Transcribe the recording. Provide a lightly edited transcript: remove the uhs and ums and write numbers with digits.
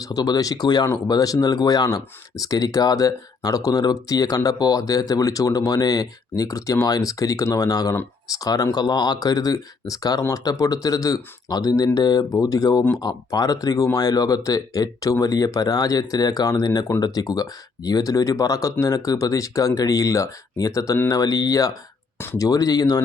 ഉപദേശിക്കുകയാണ്, ഉപദേശം നൽകുകയാണ്. നിസ്കരിക്കാതെ നടക്കുന്നൊരു വ്യക്തിയെ കണ്ടപ്പോൾ അദ്ദേഹത്തെ വിളിച്ചുകൊണ്ട്, മോനെ, നീ കൃത്യമായി നിസ്കരിക്കുന്നവനാകണം, നിസ്കാരം ഖളാ ആക്കരുത്, നിസ്കാരം നഷ്ടപ്പെടുത്തരുത്. അത് നിന്റെ ഭൗതികവും പാരത്രികവുമായ ലോകത്തെ ഏറ്റവും വലിയ പരാജയത്തിലേക്കാണ് നിന്നെ കൊണ്ടെത്തിക്കുക. ജീവിതത്തിൽ ഒരു ബറക്കത്ത് നിനക്ക് പ്രതീക്ഷിക്കാൻ കഴിയില്ല. നീ എത്ര തന്നെ വലിയ ജോലി ചെയ്യുന്നവൻ.